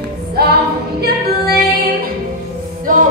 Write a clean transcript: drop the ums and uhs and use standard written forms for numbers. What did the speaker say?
It's all for me to blame. So.